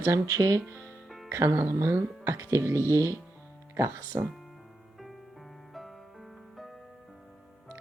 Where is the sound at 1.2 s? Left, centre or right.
Right.